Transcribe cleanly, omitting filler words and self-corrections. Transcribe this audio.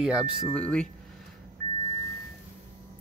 Absolutely.